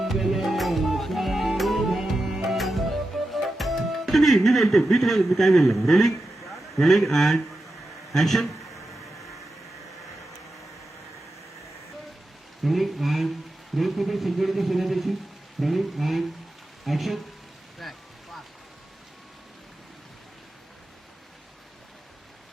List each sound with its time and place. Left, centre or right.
0.0 s music: centre
8.1 s a man's voice: centre
12.6 s a man's voice: centre
17.8 s a sound: centre